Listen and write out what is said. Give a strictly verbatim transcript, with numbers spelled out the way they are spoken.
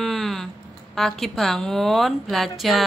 Hmm, pagi bangun belajar.